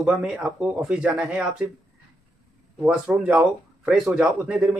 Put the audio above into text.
सुबह में आपको ऑफिस जाना है, आप सिर्फ वॉशरूम जाओ, फ्रेश हो जाओ, उतने देर में।